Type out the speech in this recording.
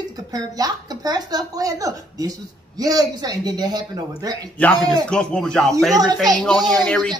You can compare, y'all compare stuff. Go ahead, look. This was, yeah, you said, and then that happened over there. And y'all can discuss what was y'all favorite thing on here and everything.